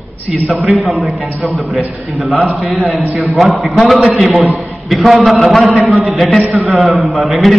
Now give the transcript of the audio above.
She is suffering from the cancer of the breast in the last stage, and she has got, because of the chemos, because of the advanced technology, latest remedies.